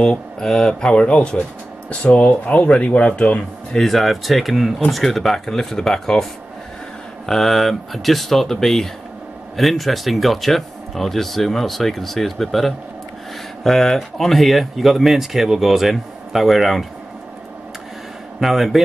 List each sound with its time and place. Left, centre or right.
0.0 s speech: centre
3.7 s speech: centre
7.2 s speech: centre
18.4 s speech: centre